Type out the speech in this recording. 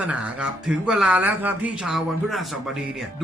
นาครับถึงเวลาแล้วครับที่ชาววันพฤหัสบดีเนี่ย